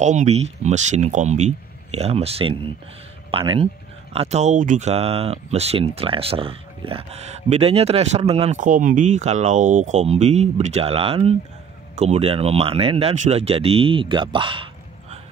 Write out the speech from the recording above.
Kombi, mesin kombi ya, mesin panen atau juga mesin thresher ya. Bedanya thresher dengan kombi, kalau kombi berjalan kemudian memanen dan sudah jadi gabah.